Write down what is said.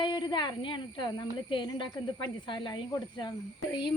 ഒരു ധാരണയാണ് കേട്ടോ നമ്മൾ തേനുണ്ടാക്കുന്നത് പഞ്ചസാര ലായനി കൊടുത്തിട്ടാണ്. ഈ